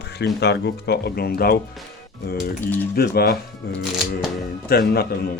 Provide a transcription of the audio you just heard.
Pchlim Targu, kto oglądał i bywa, ten na pewno.